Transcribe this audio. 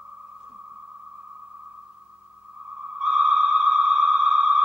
(no speech)